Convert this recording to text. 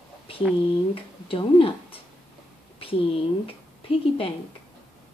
Pink donut. Pink piggy bank.